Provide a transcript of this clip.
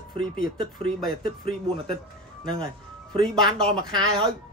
Free 2អាទិត្យ free 3អាទិត្យ free 4អាទិត្យហ្នឹងហើយ free បានដល់មួយខែហើយ។